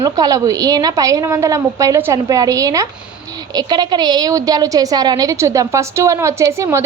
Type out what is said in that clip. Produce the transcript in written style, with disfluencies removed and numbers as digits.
కలవు. ఈయన 1530లో చనిపోయాడు. ఈయన ఎక్కడెక్కడ ఏ ఏ ఉద్యాలు చేశారు అనేది చూద్దాం. ఫస్ట్ వన్ వచ్చేసి మొదటి.